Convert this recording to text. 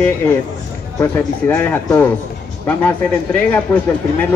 Pues felicidades a todos. Vamos a hacer entrega pues del primer